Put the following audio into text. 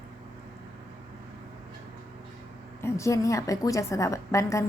อย่างเช่นเนี่ยไปกู้จากสถาบันการ